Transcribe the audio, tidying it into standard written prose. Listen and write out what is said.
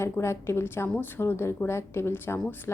গুঁড়া 1 টেবিল চামচ, হলুদের গুঁড়া 1 টেবিল চামচ।